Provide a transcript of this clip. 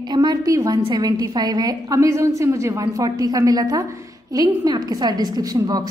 MRP 175 है। Amazon से मुझे 140 का मिला था। लिंक मैं आपके साथ डिस्क्रिप्शन बॉक्स।